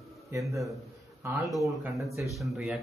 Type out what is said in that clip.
എന്ത്? Aldol condensation reaction.